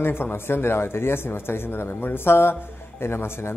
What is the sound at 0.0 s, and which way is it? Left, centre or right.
Speech, left.